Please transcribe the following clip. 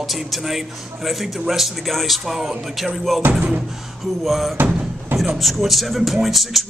Team tonight, and I think the rest of the guys followed. But Kerry Weldon, who scored 7 points, 6